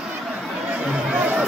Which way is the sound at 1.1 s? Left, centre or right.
Centre.